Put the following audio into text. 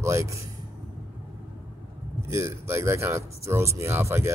Like that kind of throws me off, I guess.